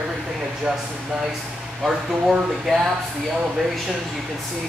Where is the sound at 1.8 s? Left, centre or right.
Centre.